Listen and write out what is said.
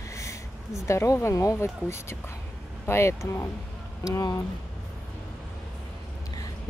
Здоровый новый кустик. Поэтому